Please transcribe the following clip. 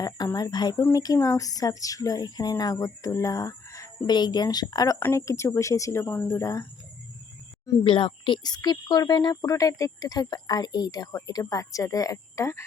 আর আমার ভাইপো Mickey mouse ছাপছিল। এখানে নাগরদোলা, ব্রেক ড্যান্স আরও অনেক কিছু বসেছিল বন্ধুরা। ব্লগটি স্কিপ করবে না, পুরোটাই দেখতে থাকবে। আর এই দেখো, এটা বাচ্চাদের একটা।